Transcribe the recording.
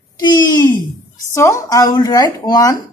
T. So I will write 1.